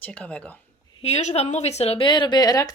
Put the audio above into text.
Ciekawego. Już Wam mówię, co robię. Robię reakcję.